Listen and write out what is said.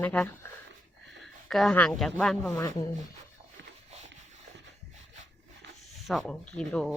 นะคะ ก็ห่างจากบ้านประมาณ 2 กิโล